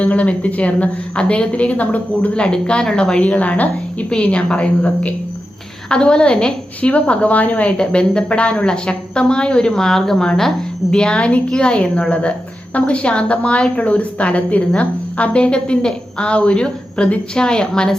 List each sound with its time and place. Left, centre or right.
0.0 s a woman's voice: left